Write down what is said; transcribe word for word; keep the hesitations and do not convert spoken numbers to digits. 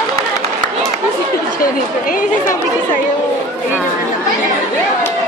Jennifer. Eh, sasabi ko sa'yo. Ayun yung anak niya.